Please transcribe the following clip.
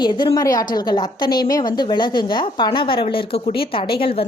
எதிர்மறை ஆற்றல்கள் அத்தனையுமே வந்து விலகுங்க. பண வரவில் இருக்கக்கூடிய தடைகள்.